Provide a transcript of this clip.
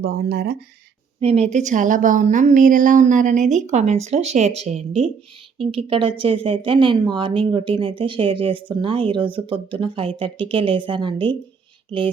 బాగున్నారా? మేమైతే చాలా బాగున్నాం. మీరు ఎలా ఉన్నారనేది కామెంట్స్లో షేర్ చేయండి. ఇంక ఇక్కడ వచ్చేసి అయితే నేను మార్నింగ్ రొటీన్ అయితే షేర్ చేస్తున్నా. ఈరోజు పొద్దున 5:30కే లేసానండి.